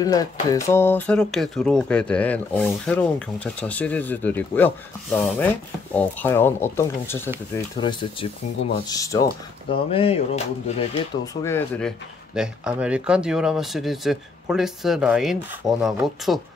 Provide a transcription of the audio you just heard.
라이트에서 새롭게 들어오게 된 새로운 경찰차 시리즈들이고요. 그 다음에 과연 어떤 경찰차들이 들어있을지 궁금하시죠? 그 다음에 여러분들에게 또 소개해드릴 아메리칸 디오라마 시리즈 폴리스 라인 1하고 2.